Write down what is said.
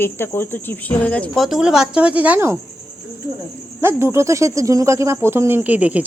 পেটটা কত চিপসে হয়ে গেছে। কতগুলো বাচ্চা হয়েছে জানো? না দুটো তো সে তো ঝুনু কাকিমা প্রথম দিনকেই দেখেছে।